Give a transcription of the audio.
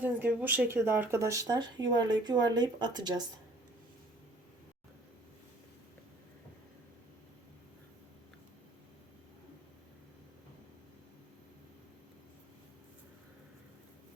Gördüğünüz gibi bu şekilde arkadaşlar yuvarlayıp yuvarlayıp atacağız.